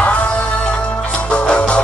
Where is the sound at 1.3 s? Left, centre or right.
Left.